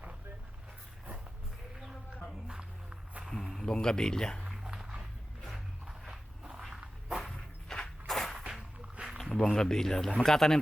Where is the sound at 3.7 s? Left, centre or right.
Centre.